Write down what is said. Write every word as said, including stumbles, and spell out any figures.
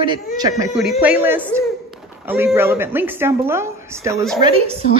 Check my foodie playlist. I'll leave relevant links down below. Stella's ready, so.